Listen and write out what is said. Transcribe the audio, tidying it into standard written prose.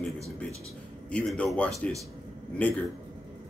Niggas and bitches. Even though, watch this, nigger.